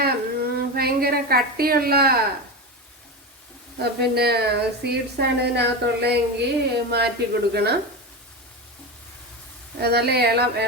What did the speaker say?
ഭയങ്കര കട്ടിയുള്ള പിന്നെ സീഡ്സാണ് ഇതിനകത്തുള്ളതെങ്കിൽ മാറ്റി കൊടുക്കണം. നല്ല.